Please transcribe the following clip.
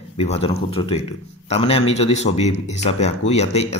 বিভাজনৰ সূত্ৰটো এইটো। তাৰমানে আমি যদি ছবি হিচাপে আঁকো, ইয়াতে।